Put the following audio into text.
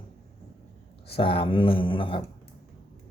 31นะครับ